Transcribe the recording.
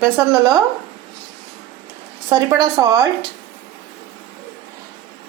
పెసర్లలో సరిపడా సాల్ట్.